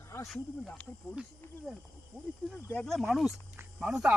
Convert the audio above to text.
আর শুধু তুমি রাস্তার পরিস্থিতি দেখো, পরিস্থিতি দেখলে মানুষ মানুষ।